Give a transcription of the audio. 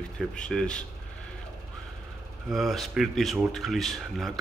თეფშს ეს სპირტის ორთქლის.